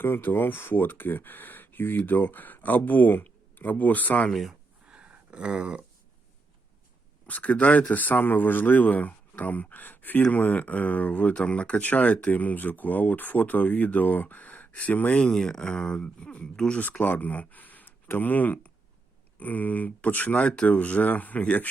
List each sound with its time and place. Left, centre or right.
0.0 s speech: left
4.9 s a sound: right
7.3 s speech: left
15.2 s speech: centre
16.7 s speech: left